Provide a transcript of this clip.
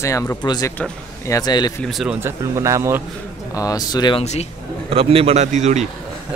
चाहिँ हाम्रो प्रोजेक्टर, यहाँ चाहिँ अहिले फिल्म सुरु हुन्छ। फिल्मको नाम हो सूर्यवंशी। रब ने बना दी जोडी।